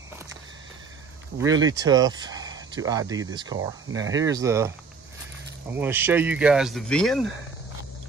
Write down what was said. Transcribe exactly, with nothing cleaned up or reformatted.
Really tough to I D this car. Now here's the, I'm gonna show you guys the V I N.